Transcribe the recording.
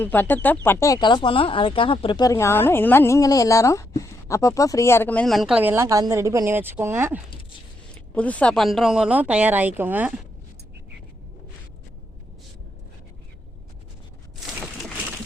பட்டத்தை பட்டையை கலப்பணும். அதுக்காக ப்ரிப்பேரிங் ஆகணும். இது மாதிரி நீங்களும் எல்லோரும் அப்பப்போ ஃப்ரீயாக இருக்கும் போது மண்கலவையெல்லாம் கலந்து ரெடி பண்ணி வச்சுக்கோங்க. புதுசாக பண்ணுறவங்களும் தயாராகிக்கோங்க.